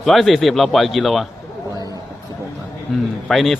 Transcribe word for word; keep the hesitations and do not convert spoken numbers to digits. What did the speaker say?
ร้อยสี่สิบเราปล่อยกี่โลอ่ะ ปล่อยหกสิบหกครับ อืมไฟต์นี้